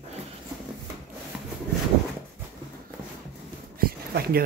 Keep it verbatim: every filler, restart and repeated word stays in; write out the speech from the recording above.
If I can get